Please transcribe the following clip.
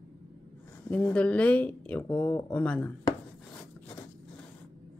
민들레 요거 5만원.